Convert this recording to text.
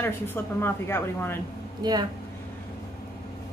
If you flip him off, he got what he wanted. Yeah.